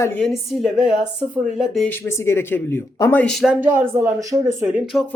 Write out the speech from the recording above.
Yenisiyle veya sıfırıyla değişmesi gerekebiliyor. Ama işlemci arızalarını şöyle söyleyeyim, çok